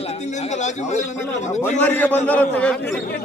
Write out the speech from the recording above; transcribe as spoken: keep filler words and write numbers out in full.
ತಿಂಗಳಿಂದ ರಾಜಿ ಮಾಡಿಲ್ಲ. ಬಂದರಿಗೆ ಬಂದಾರ ಅಂತ ಹೇಳ್ತೀವಿ.